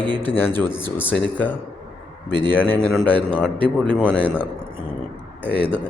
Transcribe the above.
വൈകിട്ട് ഞാൻ ചോദിച്ചു, ഹുസൈനിക്ക ബിരിയാണി എങ്ങനെ ഉണ്ടായിരുന്നു? അടിപൊളി മോനെ എന്ന് പറഞ്ഞു. ഏത്?